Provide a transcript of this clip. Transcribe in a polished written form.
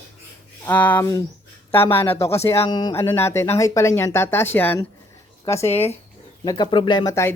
Tama na to kasi ang ano natin, ang height pala niyan, tataas yan kasi nagka-problema tayo.